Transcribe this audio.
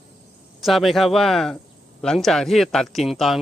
ทราบไหมครับว่าหลังจากที่ตัดกิ่งตอน